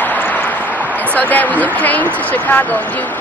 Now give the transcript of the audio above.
And so, Dad, when you came to Chicago, you